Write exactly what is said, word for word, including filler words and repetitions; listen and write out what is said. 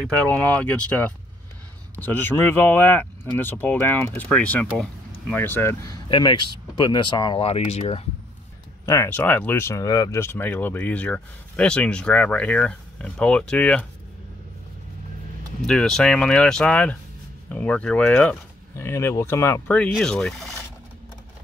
Pedal and all that good stuff. So just remove all that, and this will pull down. It's pretty simple. And like I said, it makes putting this on a lot easier. All right, so I had loosened it up just to make it a little bit easier. Basically, you can just grab right here and pull it to you. Do the same on the other side and work your way up, and it will come out pretty easily.